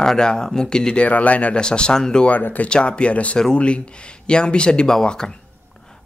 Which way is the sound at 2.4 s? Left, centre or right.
Left.